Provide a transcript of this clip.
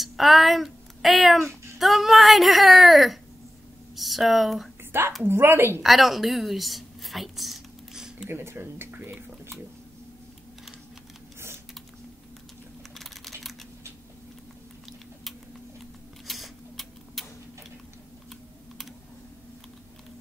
I am the miner! So stop running! I don't lose fights. You're gonna turn into creative, aren't you?